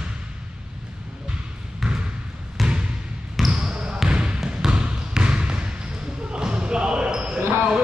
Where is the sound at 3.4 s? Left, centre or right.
Centre.